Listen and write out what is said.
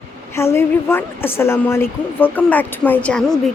Hello everyone, আসসালামু আলাইকুম। Welcome back to my channel.